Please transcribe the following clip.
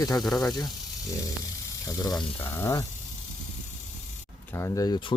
잘 돌아가죠? 예, 잘 돌아갑니다. 자, 이제 이